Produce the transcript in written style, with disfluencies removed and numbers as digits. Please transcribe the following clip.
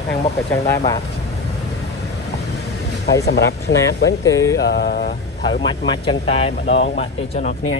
ខាងមុខក៏ចឹងដែរបាទហើយសម្រាប់ខ្នាតវិញគឺត្រូវម៉ាច់ម៉ាច់ចឹងតែម្ដងបាទទេជនអរគ្នា។